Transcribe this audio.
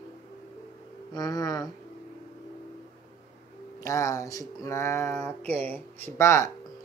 Ah, okay. She bad.